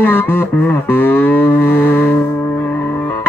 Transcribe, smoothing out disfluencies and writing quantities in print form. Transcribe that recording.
(no speech)